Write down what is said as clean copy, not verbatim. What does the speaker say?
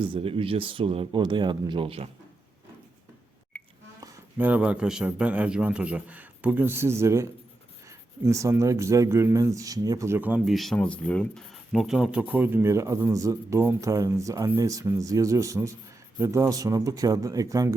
Sizlere ücretsiz olarak orada yardımcı olacağım. Merhaba arkadaşlar, ben Ercüment Hoca. Bugün sizlere insanlara güzel görünmeniz için yapılacak olan bir işlem hazırlıyorum. Nokta nokta koyduğum yere adınızı, doğum tarihinizi, anne isminizi yazıyorsunuz ve daha sonra bu kağıdın ekran